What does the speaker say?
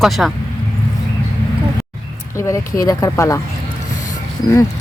কষা। এবারে খেয়ে দেখার পালা।